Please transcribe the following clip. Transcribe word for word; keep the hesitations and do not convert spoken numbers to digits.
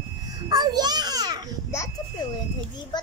Oh yeah! That's a brilliant idea, but